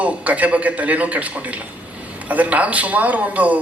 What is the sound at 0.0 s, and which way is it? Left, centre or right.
A man's voice, right.